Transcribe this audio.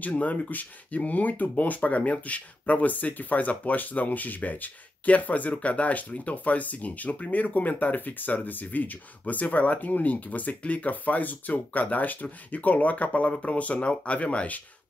Dinâmicos e muito bons pagamentos para você que faz aposta na 1xBet. Quer fazer o cadastro? Então faz o seguinte, no primeiro comentário fixado desse vídeo, você vai lá, tem um link, você clica, faz o seu cadastro e coloca a palavra promocional AV+.